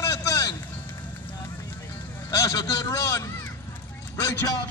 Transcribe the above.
That thing. That's a good run. Great job.